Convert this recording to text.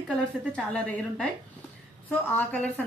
Colours అయితే చాలా rare ఉంటాయి. సో ఆ కలర్స్.